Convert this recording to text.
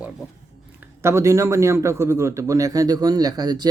পড়ব। তারপর 2 নম্বর নিয়মটা খুবই গুরুত্বপূর্ণ। এখানে দেখুন লেখা আছে।